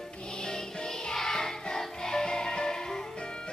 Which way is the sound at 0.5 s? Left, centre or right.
Left.